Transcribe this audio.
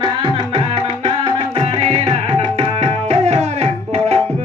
நன்னா நன்னா நன்னானே நன்னா. புலம்பு.